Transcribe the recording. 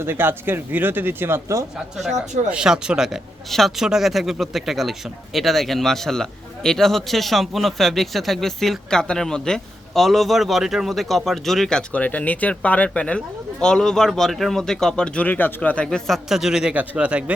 আপনাদেরকে আজকের ভিডিওতে দিচ্ছি মাত্র 700 টাকায়। 700 টাকায় থাকবে প্রত্যেকটা কালেকশন। এটা দেখেন মাশাআল্লাহ, এটা হচ্ছে সম্পূর্ণ ফ্যাব্রিক্সে থাকবে সিল্ক কাতানের মধ্যে, অল ওভার বডিটার মধ্যে কপার জরির কাজ করা। এটা নিচের পাড়ের panel, all over বডিটার মধ্যে কপার জরির কাজ করা থাকবে, সাচ্চা জরি দিয়ে কাজ করা থাকবে।